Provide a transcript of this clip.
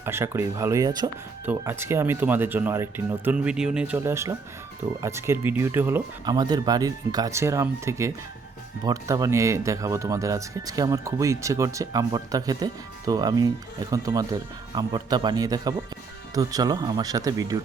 আশা করি ভালোই আছো। তো আজকে আমি তোমাদের জন্য আরেকটি নতুন ভিডিও নিয়ে চলে আসলাম। তো আজকের ভিডিওটি হলো আমাদের বাড়ির গাছের আম থেকে ভর্তা বানিয়ে দেখাবো তোমাদের আজকে। আজকে আমার খুবই ইচ্ছে করছে আম ভর্তা খেতে, তো আমি এখন তোমাদের আম ভর্তা বানিয়ে দেখাবো। তো চলো আমার সাথে ভিডিও।